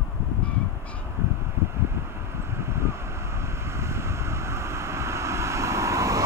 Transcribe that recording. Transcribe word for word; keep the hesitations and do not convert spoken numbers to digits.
(no speech)